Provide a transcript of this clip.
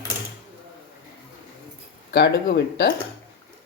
കടുക് വിട്ട്.